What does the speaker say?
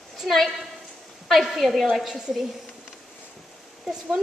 Tonight, I feel the electricity. This one.